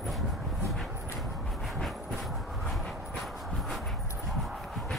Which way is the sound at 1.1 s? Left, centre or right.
Centre.